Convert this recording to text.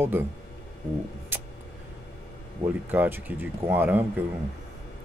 O alicate aqui com arame, que eu não.